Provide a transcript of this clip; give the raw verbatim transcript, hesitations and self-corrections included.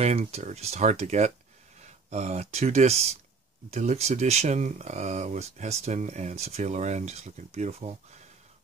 Or just hard to get. Uh, two disc deluxe edition uh, with Heston and Sophia Loren just looking beautiful.